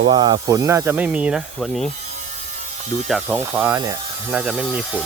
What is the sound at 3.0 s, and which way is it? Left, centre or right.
Speech, centre.